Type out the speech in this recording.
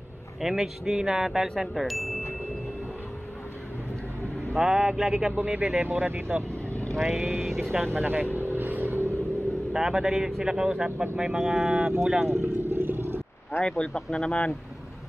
MHD na tile center. Pag lagi kang bumibili, mura dito. May discount malaki. Sa madali sila kausap pag may mga kulang. Ay, full pack na naman.